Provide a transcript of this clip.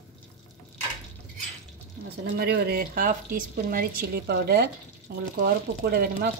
நான் சொன்ன மாதிரி ஒரு ஹாஃப் டீஸ்பூன் மாதிரி சில்லி பவுடர். உங்களுக்கு உரப்பு கூட வேணுமா?